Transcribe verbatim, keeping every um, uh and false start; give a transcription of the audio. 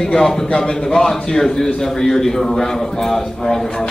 Thank you all for coming. The volunteers do this every year. Deserve a round of applause for all their hard